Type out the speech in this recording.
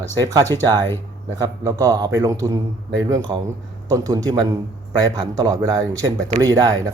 Save ค่าใช้จ่ายนะครับแล้วก็เอาไปลงทุนในเรื่องของต้นทุนที่มันแปรผันตลอดเวลาอย่างเช่นแบตเตอรี่ได้นะ